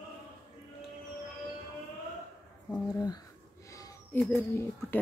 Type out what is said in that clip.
और इधर ये।